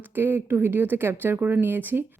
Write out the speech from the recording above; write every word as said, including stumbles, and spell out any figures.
কে একটু ভিডিওতে ক্যাপচার করে নিয়েছি।